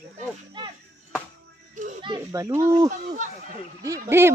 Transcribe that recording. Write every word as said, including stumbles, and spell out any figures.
Di balu. Di.